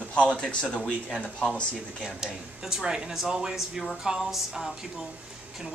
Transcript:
The politics of the week and the policy of the campaign. That's right, and as always, viewer calls, people can